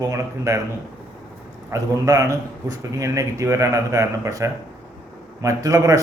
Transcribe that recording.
സംഭവങ്ങളൊക്കെ ഉണ്ടായിരുന്നു. അതുകൊണ്ടാണ് പുഷ്പയ്ക്ക് ഇങ്ങനെ നെഗറ്റീവ് വരാണ്ടായിരുന്ന കാരണം. പക്ഷേ മറ്റുള്ള.